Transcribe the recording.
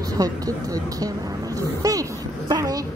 So get the camera out of my face, baby.